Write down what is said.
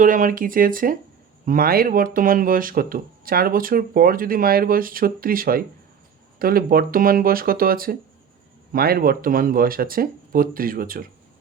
আমার কি চেয়েছে? মায়ের বর্তমান বয়স কত? 4 বছর পর যদি মায়ের বয়স 36 হয়, তাহলে বর্তমান বয়স কত আছে? মায়ের বর্তমান বয়স আছে 32 বছর।